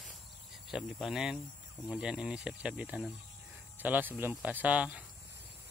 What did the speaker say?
Siap-siap dipanen, kemudian ini siap-siap ditanam. Insyaallah sebelum puasa.